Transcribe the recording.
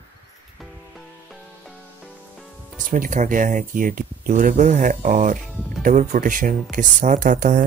इसमें लिखा गया है कि ये ड्यूरेबल है और डबल प्रोटेक्शन के साथ आता है।